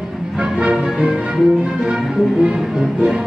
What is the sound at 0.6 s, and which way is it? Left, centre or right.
Music, centre.